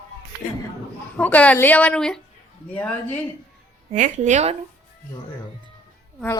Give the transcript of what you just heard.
શું કરવા લેવાનું હે? લેવા જોઈએ ને. હે, લેવાનું? હાલો.